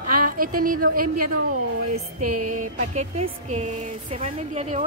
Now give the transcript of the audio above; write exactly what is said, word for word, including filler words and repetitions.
Ah, he tenido, he enviado este, paquetes que se van el día de hoy.